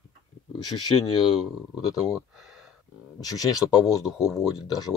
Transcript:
Ощущение вот это вот, ощущение, что по воздуху водит даже.